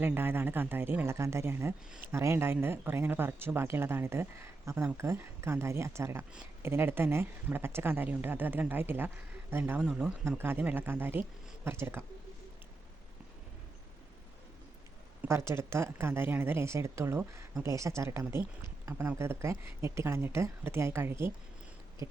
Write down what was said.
ഉണ്ടായതാണ് കാന്താരി, വെള്ളക്കാന്താരിയാണ്. നിറയെ ഉണ്ടായിട്ടുണ്ട്. കുറേ ഞങ്ങൾ പറിച്ചു, ബാക്കിയുള്ളതാണിത്. അപ്പോൾ നമുക്ക് കാന്താരി അച്ചാറിടാം. ഇതിന്റെ അടുത്ത് തന്നെ നമ്മുടെ പച്ച കാന്താരിയുണ്ട്. അത് അധികം ഉണ്ടായിട്ടില്ല, അതുണ്ടാവുന്നുള്ളൂ. നമുക്ക് ആദ്യം വെള്ളക്കാന്താരി പറിച്ചെടുക്കാം. പറിച്ചെടുത്ത കാന്താരിയാണിത്. ലേശം എടുത്തുള്ളൂ, നമുക്ക് ലേശം അച്ചാറിട്ടാൽ മതി. അപ്പോൾ നമുക്കിതൊക്കെ ഞെട്ടി കളഞ്ഞിട്ട് വൃത്തിയായി കഴുകി.